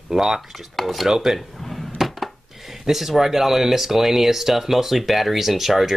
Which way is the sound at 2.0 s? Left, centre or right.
Centre.